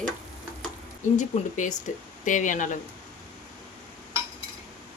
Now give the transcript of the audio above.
இஞ்சி பூண்டு பேஸ்ட்டு தேவையான அளவு.